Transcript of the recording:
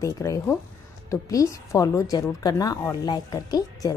देख रहे हो तो प्लीज़ फॉलो ज़रूर करना और लाइक करके ज़रूर।